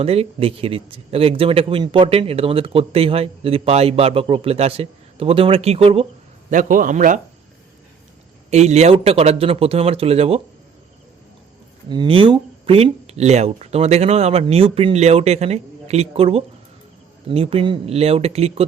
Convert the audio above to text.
তোমাদের দেখিয়ে দিচ্ছি। দেখো, এক্সাম এটা খুব ইম্পর্টেন্ট, এটা তোমাদের করতেই হয় যদি পাই বার বা ক্রোপলেতে আসে। তো প্রথমে আমরা কী করব? দেখো, আমরা এই লেআউটটা করার জন্য প্রথমে আমরা চলে যাব new print layout. তোমরা দেখে নাও, আমরা নিউ প্রিন্ট লেআউটে এখানে ক্লিক করব। New print লেআউটে click.